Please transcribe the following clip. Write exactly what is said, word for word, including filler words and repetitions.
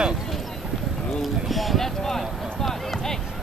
That's fine. That's fine. Hey.